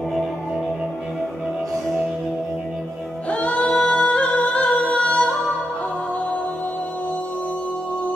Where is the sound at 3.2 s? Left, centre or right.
Left.